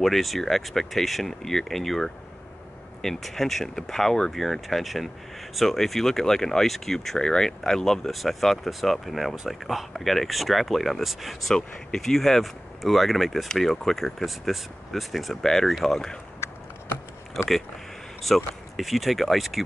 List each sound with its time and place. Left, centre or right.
0.0 s speech: centre
11.5 s speech: centre
16.4 s a sound: left
17.4 s speech: centre